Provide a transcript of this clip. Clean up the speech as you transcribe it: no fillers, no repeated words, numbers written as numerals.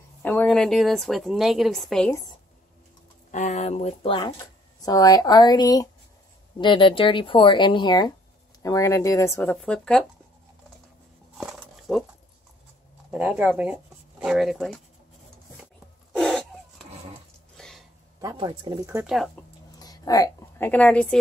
And we're going to do this with negative space, with black. So I already did a dirty pour in here, and we're going to do this with a flip cup. Whoop. Without dropping it, theoretically. That part's going to be clipped out. All right, I can already see